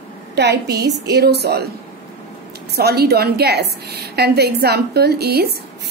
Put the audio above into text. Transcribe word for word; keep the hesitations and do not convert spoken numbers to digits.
Type is aerosol, solid on gas, and the example is.